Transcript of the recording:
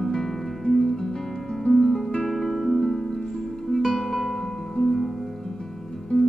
(no speech)